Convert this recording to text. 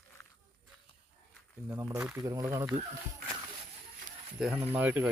പിന്നെ നമ്മുടെ കുറ്റിക്കുരുമുളകാണിത്. ഇദ്ദേഹം നന്നായിട്ട്.